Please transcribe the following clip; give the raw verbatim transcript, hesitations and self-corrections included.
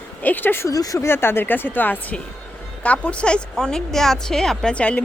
Extra সুযোগ সুবিধা তাদের কাছে তো আছেই। কাপড় সাইজ অনেক দেওয়া আছে, আপনারা চাইলে।